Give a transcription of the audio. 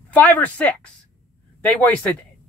5 or 6. They wasted.